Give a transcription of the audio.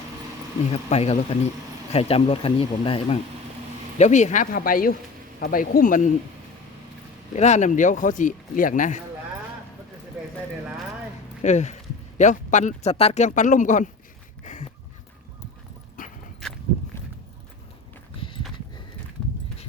นี่ครับไปกับรถคันนี้ ใครจำรถคันนี้ผมได้บ้าง เดี๋ยวพี่หาผ้าใบอยู่ผ้าใบคุ้มมัน เวลานั้นเดี๋ยวเขาสิเรียกนะ นั่นล่ะมันจะได้ใส่ได้หลาย เออ เดี๋ยวปั่นสตาร์ทเครื่องปั่นลมก่อน